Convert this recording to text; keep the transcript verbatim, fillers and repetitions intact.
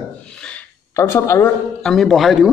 তাৰপিছত আৰু আমি বঢ়াই দিওঁ।